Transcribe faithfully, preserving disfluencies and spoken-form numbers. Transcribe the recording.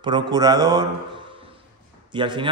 procurador, y al final